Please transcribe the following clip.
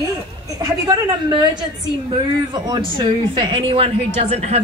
Have you got an emergency move or two for anyone who doesn't have